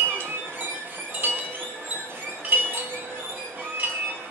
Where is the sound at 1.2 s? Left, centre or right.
Right.